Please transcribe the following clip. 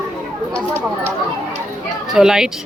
So light.